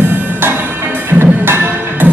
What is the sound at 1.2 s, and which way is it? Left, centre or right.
Music, right.